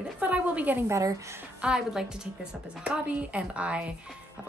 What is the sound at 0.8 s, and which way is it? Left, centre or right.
Speech, right.